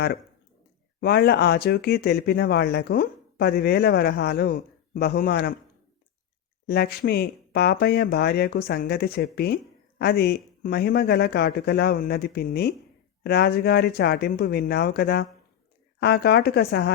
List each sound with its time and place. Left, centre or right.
1.0 s speech: left
6.7 s speech: left